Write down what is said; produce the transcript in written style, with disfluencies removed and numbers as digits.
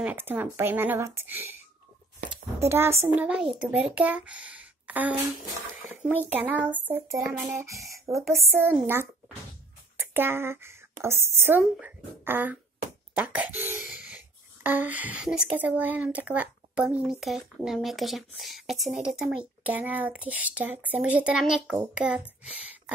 Jak to mám pojmenovat. Teda jsem nová youtuberka a můj kanál se teda jmenuje LPS Natka 8 a tak. A dneska to byla jenom taková upomínka, jenom jakože ať si najdete můj kanál, když tak se můžete na mě koukat.